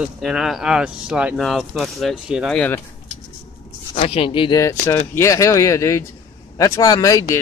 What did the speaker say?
And I was just like, no, fuck that shit. I can't do that. So, yeah, hell yeah, dudes. That's why I made this.